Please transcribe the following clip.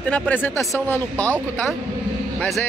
Tem apresentação lá no palco, tá? Mas